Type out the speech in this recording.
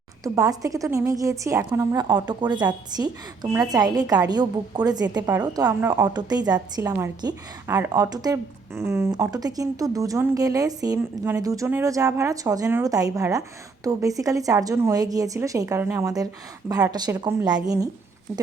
তো বাস থেকে তো নেমে গিয়েছি, এখন আমরা অটো করে যাচ্ছি। তোমরা চাইলে গাড়িও বুক করে যেতে পারো। তো আমরা অটোতেই যাচ্ছিলাম আর কি। আর অটোতে কিন্তু দুজন গেলে সেম, মানে দুজনেরও যা ভাড়া ছজনেরও তাই ভাড়া। তো বেসিক্যালি চারজন হয়ে গিয়েছিলো, সেই কারণে আমাদের ভাড়াটা সেরকম লাগেনি। তো।